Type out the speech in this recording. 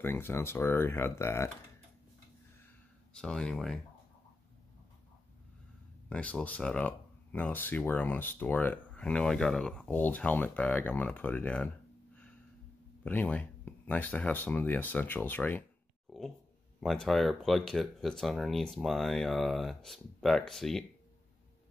Things in, so I already had that. So anyway, nice little setup. Now let's see where I'm going to store it. I know I got an old helmet bag I'm going to put it in. But anyway, nice to have some of the essentials, right? Cool. My entire plug kit fits underneath my back seat.